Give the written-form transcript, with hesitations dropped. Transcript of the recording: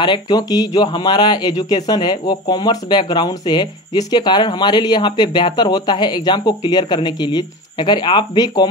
क्योंकि जो हमारा एजुकेशन है वो कॉमर्स बैकग्राउंड से है, जिसके कारण हमारे लिए यहाँ पे बेहतर होता है एग्जाम को क्लियर करने के लिए। अगर आप भी।